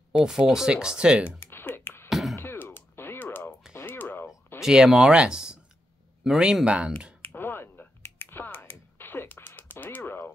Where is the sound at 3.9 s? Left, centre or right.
Left.